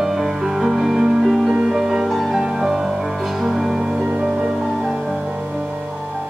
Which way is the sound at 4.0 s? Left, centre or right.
Right.